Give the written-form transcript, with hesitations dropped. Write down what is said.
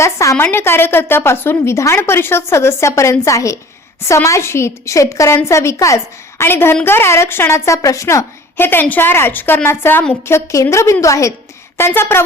सामान्य कार्यकर्त्यापासून विधान परिषद सदस्यापर्यंत आहे. समाजहित, शेतकऱ्यांचा विकास आणि धनगर आरक्षणाचा प्रश्न हे त्यांच्या राजकारणाचा मुख्य केंद्रबिंदू आहेत. त्यांचा प्रवास.